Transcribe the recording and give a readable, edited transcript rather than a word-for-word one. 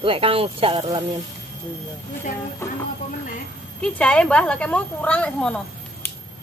Tuwek Kang Ujak karo Lamien. Iya. Kuwi sing anu apa meneh? Ki jahe, Mbah, lah mau kurang nek semono.